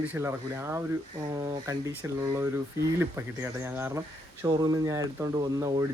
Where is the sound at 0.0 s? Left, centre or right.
Centre.